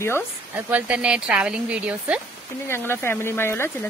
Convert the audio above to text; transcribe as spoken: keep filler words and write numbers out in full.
അതുപോലെ തന്നെ travelling videos, പിന്നെ ഞങ്ങളുടെ ഫാമിലിയുമായുള്ള ചില.